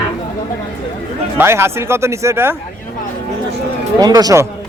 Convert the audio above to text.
ভাই হাসিল কত নিচে এটা? 1500।